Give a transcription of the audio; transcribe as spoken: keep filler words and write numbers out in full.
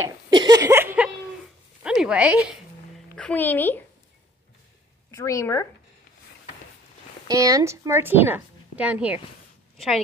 Anyway, Queenie, Dreamer, and Martina down here. Trying to